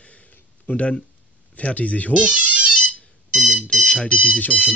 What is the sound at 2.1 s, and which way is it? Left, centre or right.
Speech, right.